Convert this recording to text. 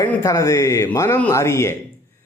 தனது மனம் அறிய.